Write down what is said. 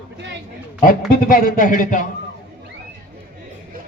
ಅದ್ಭುತವಾದಂತಹ ಹಿಡಿತ.